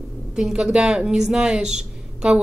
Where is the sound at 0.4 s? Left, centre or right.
Centre.